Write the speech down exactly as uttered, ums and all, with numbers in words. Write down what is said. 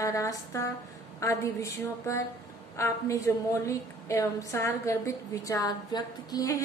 रास्ता आदि विषयों पर आपने जो मौलिक एवं सारगर्भित विचार व्यक्त किए हैं।